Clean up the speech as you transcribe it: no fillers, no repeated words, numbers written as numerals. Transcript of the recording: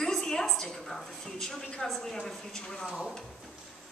Enthusiastic about the future because we have a future with a hope.